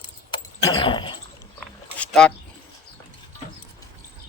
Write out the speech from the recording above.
Start.